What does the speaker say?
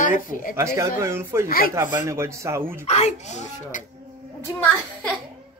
Pô. Acho que ela ganhou, não foi, gente? Ela trabalha no negócio de saúde, pô. Demais.